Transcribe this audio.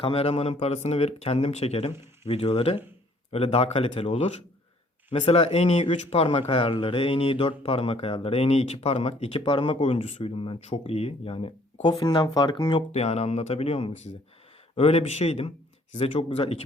Kameramanın parasını verip kendim çekerim videoları. Öyle daha kaliteli olur. Mesela en iyi 3 parmak ayarları, en iyi 4 parmak ayarları, en iyi 2 parmak. 2 parmak oyuncusuydum ben. Çok iyi. Yani Coffin'den farkım yoktu yani, anlatabiliyor muyum size? Öyle bir şeydim. Size çok güzel 2